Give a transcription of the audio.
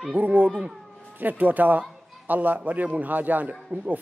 Ngurŋo ɗum, ƴetto tawa Allah waɗi e mum haajaande. Ɗum ɗo.